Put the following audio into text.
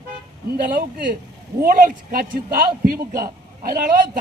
இந்த அளவுக்கு ஊழல் கட்சி தான் திமுக. அதனாலதான்.